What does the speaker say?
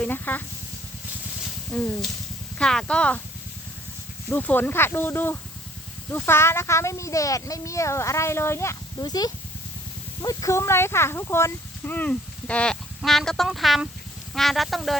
นะคะ ค่ะก็ ดูฝนค่ะ ดูฟ้านะคะ ไม่มีแดดไม่มีอะไรเลยเนี่ย ดูสิ มืดครึ้มเลยค่ะ ทุกคน แต่งานก็ต้องทำงานเราต้องเดิน